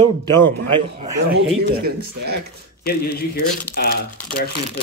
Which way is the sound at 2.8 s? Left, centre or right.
Left.